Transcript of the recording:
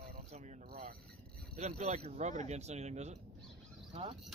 Oh, don't tell me you're in the rock. It doesn't feel like you're rubbing against anything, does it? Huh?